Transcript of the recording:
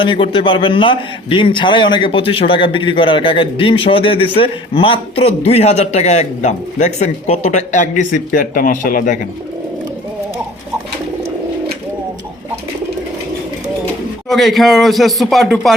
করতে পারবেন না। ডিম ছাড়াই অনেকে 2500 টাকা বিক্রি করে, আর কাকা ডিম সহ দিয়ে দিছে মাত্র 2000 টাকা একদম। দেখছেন কতটা অ্যাগ্রেসিভ পেয়ারটা, মাশাআল্লাহ দেখেন। ওকে, এখানে রয়েছে সুপার ডুপার।